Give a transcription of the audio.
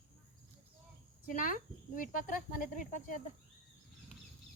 చిన్నా, నువ్వు ఇటు పక్కరా, మన ఇద్దరు ఇటు పక్క చేద్దాం.